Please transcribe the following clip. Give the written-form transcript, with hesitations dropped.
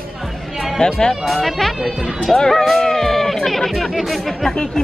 Hep hep. Hep hep. Hooray!